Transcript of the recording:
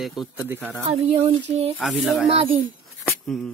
एक उत्तर दिखा रहा। अब ये होनी चाहिए अभी लगाया। मादिन।